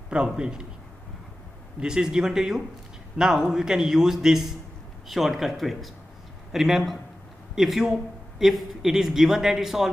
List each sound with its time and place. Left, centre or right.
0.1 s a man's voice: centre
1.8 s a man's voice: centre